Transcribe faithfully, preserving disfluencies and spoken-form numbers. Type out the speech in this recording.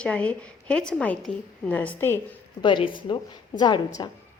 आहे हेच माहिती नसते. बरेच लोक झाडूचा.